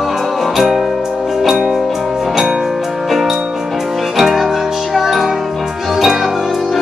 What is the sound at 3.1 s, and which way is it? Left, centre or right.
Music, centre.